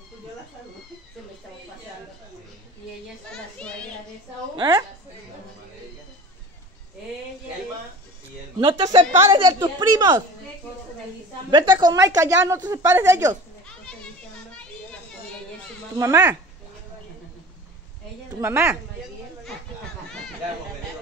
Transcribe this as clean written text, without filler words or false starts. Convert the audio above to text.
Yo la saludo. Se me estaba pasando. Y ella es la suegra de Saúl. ¿Eh? Ella es No te separes de tus primos. Vete con Maika ya, no te separes de ellos. Tu mamá. Tu mamá.